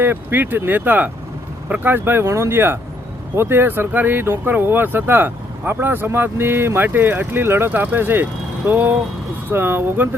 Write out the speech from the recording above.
પીઠ નેતા પ્રકાશભાઈ વણોંદિયા પોતે સરકારી નોકર હોવા છતાં આપણા સમાજની માટે આટલી લડત આપે છે, તો 29.